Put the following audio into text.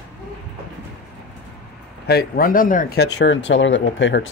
Hey, run down there and catch her and tell her that we'll pay her.